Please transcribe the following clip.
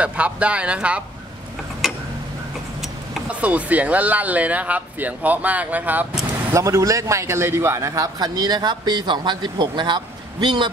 แบบพับได้นะครับ สู่เสียงลั่นๆเลยนะครับ เสียงเพราะมากนะครับ เรามาดูเลขไมล์กันเลยดีกว่านะครับ คันนี้นะครับปี 2016 นะครับ วิ่งมา